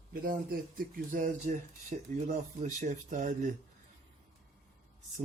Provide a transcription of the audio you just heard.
Blend ettik güzelce yulaflı şeftali.